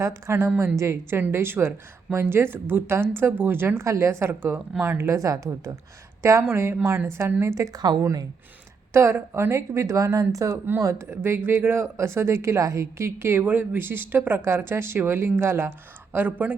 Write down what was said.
खाणं म्हणजे चंडेश्वर म्हणजेच भूतांचं भोजन खाल्ल्यासारखं मानलं जात होतं. त्यामुळे माणसांनी ते खाऊ नये. तर अनेक विद्वानांचं मत वेगवेगळं असं देखील आहे की केवळ विशिष्ट प्रकारच्या शिवलिंगाला अर्पण.